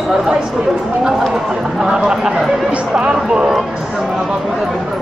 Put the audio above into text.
Starbucks. Mahaba pila. Starbucks! Mahaba pila.